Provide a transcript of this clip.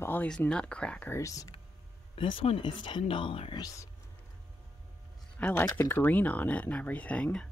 All these nutcrackers. This one is $10. I like the green on it and everything.